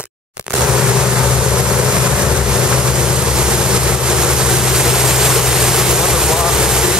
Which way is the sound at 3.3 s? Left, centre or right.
Right.